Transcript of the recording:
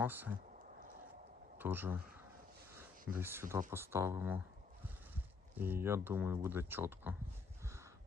Маси. Тоже десь сюди поставимо. І я думаю, буде чітко.